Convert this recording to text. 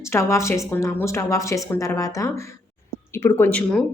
Stove off చేసుకుందాము. Stove off చేసుకున్న తర్వాత ఇప్పుడు కొంచెము.